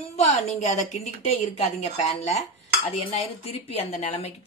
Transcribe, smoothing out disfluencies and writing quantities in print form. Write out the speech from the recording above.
ரொம்ப நீங்க அதை கிண்டிக்கிட்டே இருக்காதீங்க பேன்ல, அது என்ன ஆயிரும், திருப்பி அந்த நிலைமைக்கு.